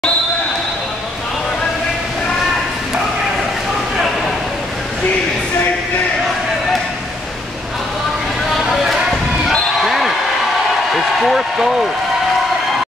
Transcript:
Bennett, his fourth goal.